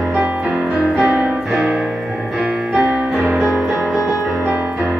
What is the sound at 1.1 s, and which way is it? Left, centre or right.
Music, centre.